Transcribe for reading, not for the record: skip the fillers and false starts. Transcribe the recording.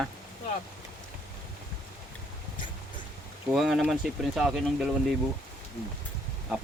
Sarap. Kuha nga naman si Prince sa akin ng 2,000.